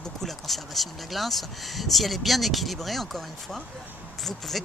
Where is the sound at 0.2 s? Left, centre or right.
Centre.